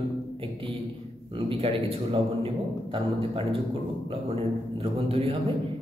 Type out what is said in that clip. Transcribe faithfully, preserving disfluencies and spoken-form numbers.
একটি বিকারে কিছু লবণ নেব, তার মধ্যে পানি যোগ করব, লবণের দ্রবণ তৈরি হবে।